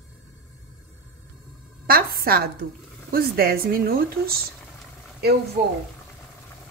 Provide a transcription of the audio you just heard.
Passado os 10 minutos, eu vou